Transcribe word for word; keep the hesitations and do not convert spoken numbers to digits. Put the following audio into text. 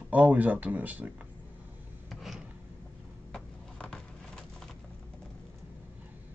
Always optimistic.